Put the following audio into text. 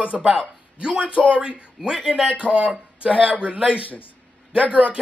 Was about. You and Tory went in that car to have relations. That girl